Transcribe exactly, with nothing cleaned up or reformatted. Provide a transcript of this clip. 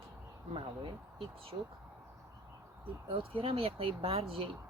Mały i kciuk. I otwieramy jak najbardziej.